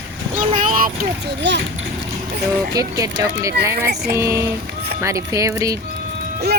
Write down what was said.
તો KitKat chocolate લાવ્યા છે, મારી ફેવરિટ.